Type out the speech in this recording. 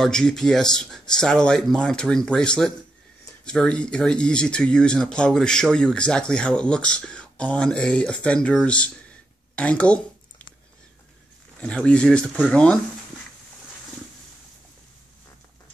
Our GPS satellite monitoring bracelet. It's very, very easy to use and apply. We're going to show you exactly how it looks on a offender's ankle and how easy it is to put it on.